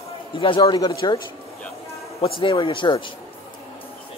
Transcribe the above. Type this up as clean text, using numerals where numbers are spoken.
You guys already go to church? Yeah. What's the name of your church?